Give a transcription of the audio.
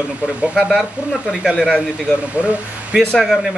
गर्नु पर्यो, वफादारपूर्ण तरिकाले राजनीति गर्नु पर्यो। पेसा गर्ने।